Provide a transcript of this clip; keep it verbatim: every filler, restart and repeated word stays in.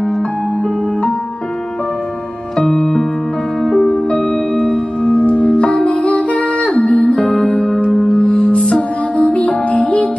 雨上がりの空を見ていた。